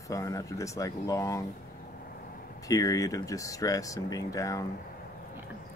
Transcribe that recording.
Fun after this like long period of just stress and being down. Yeah.